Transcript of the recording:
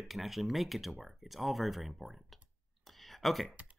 can actually make it to work. It's all very, very important. Okay.